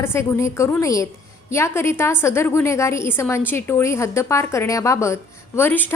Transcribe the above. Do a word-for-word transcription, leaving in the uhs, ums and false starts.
गुन्हे करू नयेत याकरिता सदर गुन्हेगारी इसमांची टोळी हद्दपार करण्याबाबत वरिष्ठ.